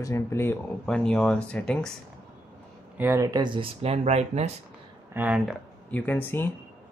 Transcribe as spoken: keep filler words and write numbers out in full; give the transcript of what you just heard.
Simply open your settings. Here it is, display and brightness, and you can see.